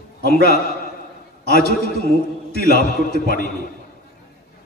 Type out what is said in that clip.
আমরা আজও কিন্তু মুক্তি লাভ করতে পারিনি।